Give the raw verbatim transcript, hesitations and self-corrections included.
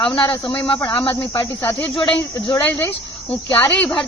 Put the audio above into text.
આવનારા સમયમાં પણ આમ આદમી પાર્ટી સાથે જ જોડાઈ જોડાઈ રહીશ. હું ક્યારેય ભારતીય